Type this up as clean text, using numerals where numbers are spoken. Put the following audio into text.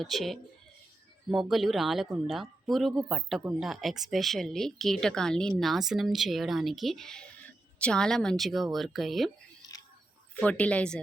వచ్చే మొగ్గలు రాలకుండా, పురుగు పట్టకుండా, ఎస్పెషల్లీ కీటకాల్ని నాశనం చేయడానికి చాలా మంచిగా వర్క్ అయ్యే ఫర్టిలైజర్.